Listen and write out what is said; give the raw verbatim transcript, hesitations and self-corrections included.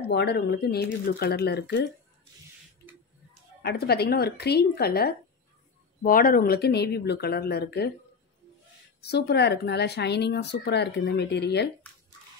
Border உங்களுக்கு navy blue கலரில் இருக்குது. அடுத்து பார்த்தீங்கன்னா ஒரு cream colour border உங்களுக்கு நேவி ப்ளூ கலரில் இருக்குது. சூப்பராக இருக்குது, நல்லா ஷைனிங்காக சூப்பராக இருக்குது இந்த மெட்டீரியல்.